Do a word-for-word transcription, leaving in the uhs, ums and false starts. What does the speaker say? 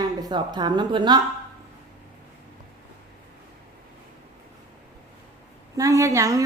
ไปสอบถามน้ำเพิ่นเนาะ นั่งเฮ็ดหยัง